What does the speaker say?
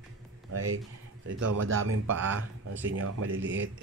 Okay? So ito, madaming paa. Pansin nyo, maliliit.